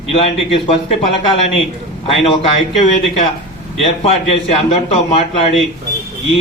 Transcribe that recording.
ఇలాంటి స్వస్తి పలకాలని ఆయన ఒక ఐక్య వేదిక ఏర్పాటు చేసి అందరితో మాట్లాడి ఈ